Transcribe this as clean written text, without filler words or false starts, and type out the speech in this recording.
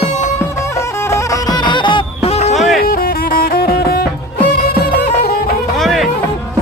స్వామి. స్వామి.